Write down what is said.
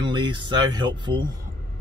So helpful.